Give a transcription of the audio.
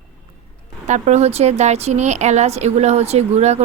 তারপর হচ্ছে দারচিনি, এলাচ এগুলো হচ্ছে গুঁড়া।